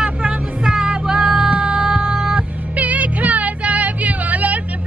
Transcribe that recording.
From the sidewalk because of you, I learned to.